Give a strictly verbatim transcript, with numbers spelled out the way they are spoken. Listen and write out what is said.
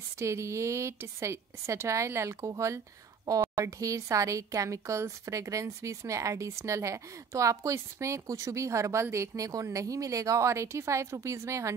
स्टेरिएट, सेटाइल alcohol और ढेर सारे केमिकल्स, फ्रेग्रेंस भी इसमें एडिशनल है। तो आपको इसमें कुछ भी हर्बल देखने को नहीं मिलेगा। और eighty five rupees में।